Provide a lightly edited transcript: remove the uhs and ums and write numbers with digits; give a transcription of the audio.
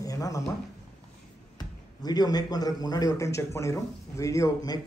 ஏன்னா நம்ம video make பண்ணுறதுக்கு முன்னாடி ஒரு டைம் செக் பண்ணிடுறோம். Video make